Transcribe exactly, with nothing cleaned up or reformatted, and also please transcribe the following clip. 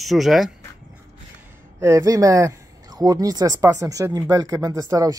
Szczurze. Wyjmę chłodnicę z pasem przednim, belkę będę starał się.